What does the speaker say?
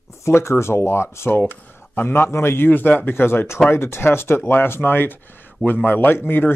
flickers a lot. So I'm not going to use that because I tried to test it last night with my Lightmeter